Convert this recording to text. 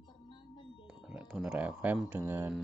Tuner FM dengan